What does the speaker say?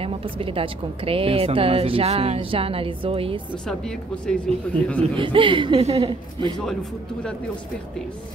É uma possibilidade concreta? Já analisou isso? Eu sabia que vocês iam fazer essa pergunta, mas olha, o futuro a Deus pertence.